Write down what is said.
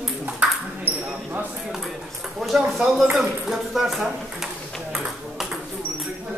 Hocam salladım. Ya tutarsan?